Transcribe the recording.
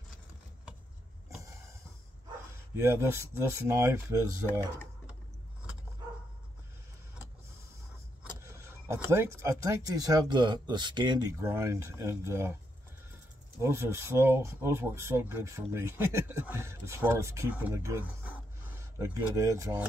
Yeah, this knife is I think these have the Scandi grind, and those work so good for me as far as keeping a good edge on.